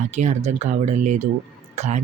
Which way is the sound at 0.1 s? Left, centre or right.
Right.